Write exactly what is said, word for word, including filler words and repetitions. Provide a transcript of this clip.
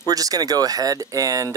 We're just gonna go ahead and